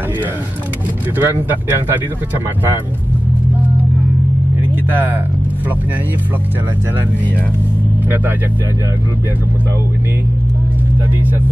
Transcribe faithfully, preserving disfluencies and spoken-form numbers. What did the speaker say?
Iya. Itu kan yang tadi itu kecamatan. Hmm. Ini kita vlognya ini vlog jalan-jalan ini ya. Nggak, tak ajak jalan-jalan dulu biar kamu tahu ini tadi satu.